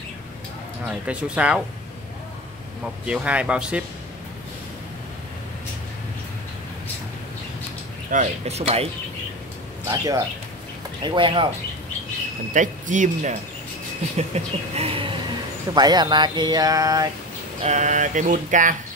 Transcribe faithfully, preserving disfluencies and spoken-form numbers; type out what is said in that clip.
Rồi cây số sáu, một triệu hai bao ship. Rồi cây số bảy, đã chưa? Thấy quen không? Hình trái chim nè. Số bảy là cây à, à, cây Bunka.